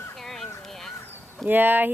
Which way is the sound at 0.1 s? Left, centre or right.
Centre.